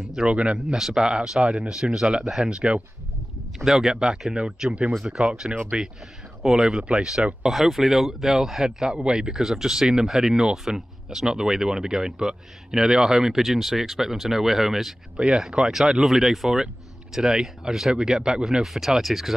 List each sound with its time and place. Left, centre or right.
0.1 s speech: centre
0.7 s speech: centre
2.0 s speech: centre
15.1 s speech: centre
15.7 s speech: centre